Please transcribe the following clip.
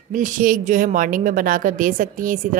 Milk shake जो है morning में बनाकर दे सकती हैं। इसी तरह।